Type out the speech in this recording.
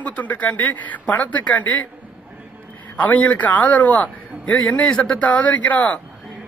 துண்டுக்காண்டி பணத்துக்காண்டி அவங்களுக்கு ஆதரவா என்ஐ சட்டத்தை ஆதரிக்கிறான்.